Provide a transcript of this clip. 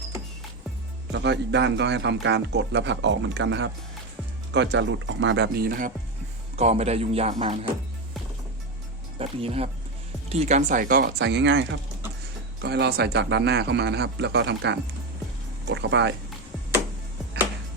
แล้วก็อีกด้านก็ให้ทำการกดและผลักออกเหมือนกันนะครับ ก็จะหลุดออกมาแบบนี้นะครับ ก็ไม่ได้ยุ่งยากมากนะครับ แบบนี้นะครับ วิธีการใส่ก็ใส่ง่าย ๆ ครับ ก็ให้เราใส่จากด้านหน้าเข้ามานะครับ แล้วก็ทำการกดเข้าไป